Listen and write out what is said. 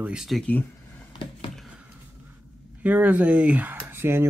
Really sticky. Here is a Sanyo.